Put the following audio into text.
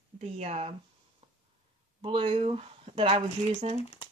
The blue that I was using.